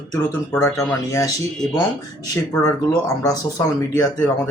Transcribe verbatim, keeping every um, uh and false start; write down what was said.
নিত্য নতুন প্রোডাক্ট আমরা নিয়ে আসি এবং সেই প্রোডাক্টগুলো আমরা সোশ্যাল মিডিয়াতে আমাদের।